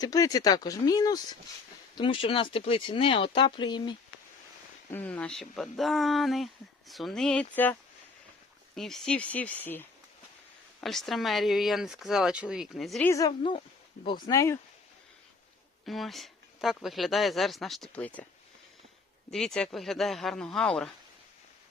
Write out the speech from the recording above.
Теплиці також мінус, тому що в нас теплиці не отаплюємі. Наші бадани, суниця і всі-всі-всі. Альстромерію я не сказала, чоловік не зрізав, ну, Бог з нею. Ось так виглядає зараз наша теплиця. Дивіться, як виглядає гарно гаура.